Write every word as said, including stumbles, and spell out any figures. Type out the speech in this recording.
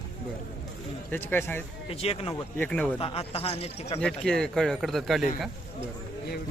बरं, त्याची काय सांगायचं? त्याची एक नव्वद. एक नव्वद. आता आता हा नेटकी. नेटके क- कडदात काढले का? बरं.